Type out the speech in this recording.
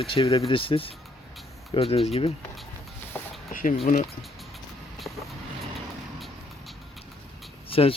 Çevirebilirsiniz. Gördüğünüz gibi. Şimdi bunu sensör